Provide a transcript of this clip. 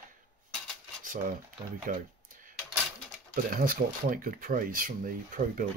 So there we go. But it has got quite good praise from the ProBuilder